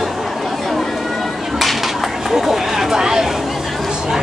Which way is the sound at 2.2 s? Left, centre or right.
Centre.